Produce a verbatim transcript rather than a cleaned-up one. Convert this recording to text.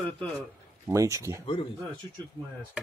Это Маячки. Выровнять? Да, чуть-чуть маячки.